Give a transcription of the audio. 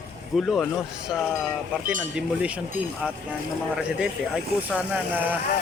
Gulo, no, sa parte ng demolition team at ng mga residente ay kusa na na.